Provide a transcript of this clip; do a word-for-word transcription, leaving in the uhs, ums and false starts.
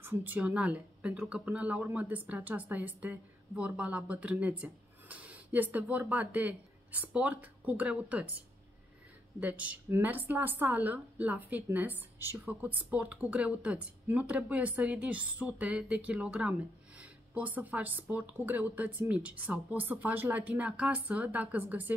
Funcționale, pentru că până la urmă despre aceasta este vorba la bătrânețe. Este vorba de sport cu greutăți. Deci, mers la sală, la fitness și făcut sport cu greutăți. Nu trebuie să ridici sute de kilograme. Poți să faci sport cu greutăți mici sau poți să faci la tine acasă dacă îți găsești.